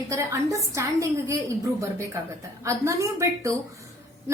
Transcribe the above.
ಹೇಳ್ತಾರೆ, ಅಂಡರ್ಸ್ಟ್ಯಾಂಡಿಂಗ್ಗೆ ಇಬ್ರು ಬರ್ಬೇಕಾಗತ್ತೆ. ಅದನ್ನೇ ಬಿಟ್ಟು.